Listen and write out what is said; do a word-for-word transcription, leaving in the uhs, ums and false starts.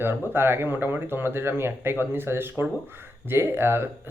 পারবো। তার আগে মোটামুটি তোমাদের আমি একটাই কথা সাজেস্ট করবো যে।